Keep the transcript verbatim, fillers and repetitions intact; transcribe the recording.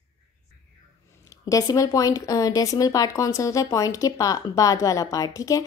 Decimal point, decimal part कौन सा होता है, पॉइंट के बाद वाला पार्ट, ठीक है।